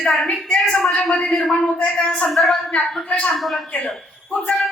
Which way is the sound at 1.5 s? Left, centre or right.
Centre.